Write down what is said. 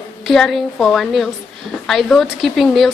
Caring for our nails. I thought keeping nails